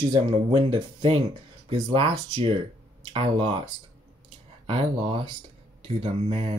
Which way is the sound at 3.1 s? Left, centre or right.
Centre.